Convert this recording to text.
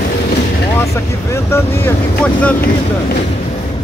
Nossa, que ventania, que coisa linda!